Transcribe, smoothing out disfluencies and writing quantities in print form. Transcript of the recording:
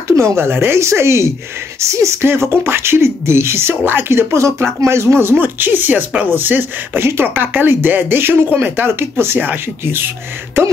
Não, galera. É isso aí. Se inscreva, compartilhe, deixe seu like. Depois eu trago mais umas notícias pra vocês, pra gente trocar aquela ideia. Deixa no comentário o que que você acha disso. Tamo